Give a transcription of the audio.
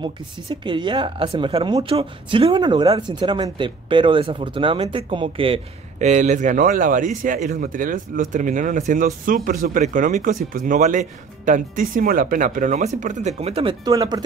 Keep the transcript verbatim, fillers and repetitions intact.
Que sí se quería asemejar mucho, sí lo iban a lograr sinceramente, pero desafortunadamente como que eh, les ganó la avaricia y los materiales los terminaron haciendo súper súper económicos y pues no vale tantísimo la pena. Pero lo más importante, coméntame tú en la parte